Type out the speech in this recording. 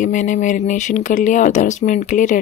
मैंने मैरिनेशन कर लिया और 10 मिनट के लिए।